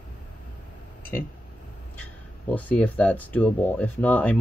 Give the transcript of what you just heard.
Okay. We'll see if that's doable. If not, I